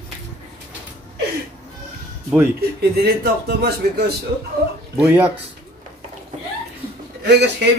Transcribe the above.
Boy. He didn't talk too much because Boyaks. Because heavy.